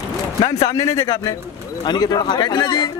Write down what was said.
Ma'am सामने नहीं देखा आपने। अनिकेत थोड़ा कैटरीना जी।